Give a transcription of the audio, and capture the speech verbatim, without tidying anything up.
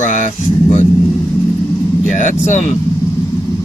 But yeah, that's um.